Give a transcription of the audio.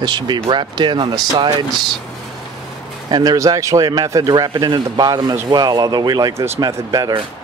It should be wrapped in on the sides. And there's actually a method to wrap it in at the bottom as well, although we like this method better.